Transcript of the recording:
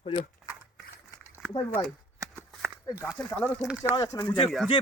খোঁজো। কোথায় ভাই? এই গাছের কালারও সবুজ চেনা যাচ্ছে না। খুঁজে।